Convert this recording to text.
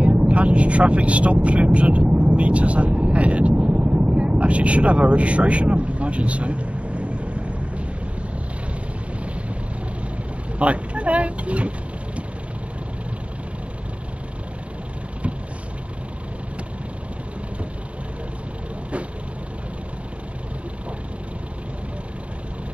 Passenger traffic stop 300 metres ahead. Actually, it should have a registration, I would imagine so. Hi. Hello.